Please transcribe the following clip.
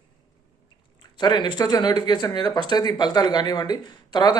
సరే, నెక్స్ట్ వచ్చే నోటిఫికేషన్ మీద ఫస్ట్ అయితే ఈ ఫలితాలు కానివ్వండి, తర్వాత.